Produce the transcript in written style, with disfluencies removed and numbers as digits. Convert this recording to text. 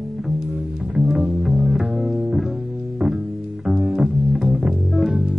(no speech)